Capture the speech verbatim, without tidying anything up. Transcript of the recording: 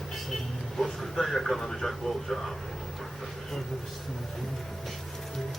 Bozkır'da yakalanacak bolca av bulunmaktadır.